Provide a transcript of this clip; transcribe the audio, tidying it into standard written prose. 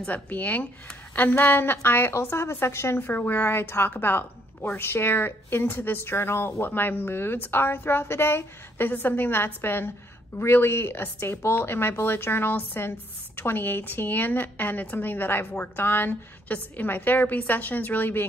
Up being. And then I also have a section for where I talk about or share into this journal what my moods are throughout the day. This is something that's been really a staple in my bullet journal since 2018, and it's something that I've worked on just in my therapy sessions, really being